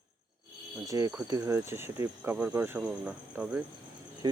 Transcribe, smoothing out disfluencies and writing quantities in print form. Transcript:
যে ক্ষতি হয়েছে সেটি কভার করা সম্ভব না। তবে।